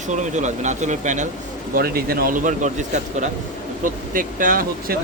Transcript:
শোরুমে চলে আসবেন। আঁচলের panel, body design all over gorgeous কাজ করা, প্রত্যেকটা হচ্ছে।